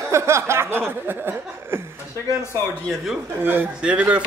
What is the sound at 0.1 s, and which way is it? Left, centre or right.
Chuckle, right.